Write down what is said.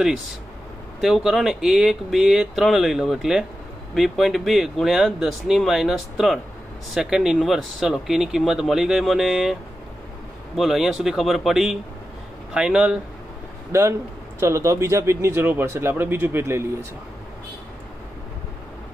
30. તો એવું કરો ને, 1, 2, 3 લઈ લો, એટલે 2.2 ગુણ્યા 10ની -3 સેકન્ડ ઇનવર્સ. ચલો, કેની કિંમત મળી ગઈ મને. બોલો, અહીંયા સુધી ખબર પડી? Final done. ચલો, તો બીજા પેજની જરૂર પડશે, એટલે આપણે બીજું પેજ લઈ લઈએ છીએ.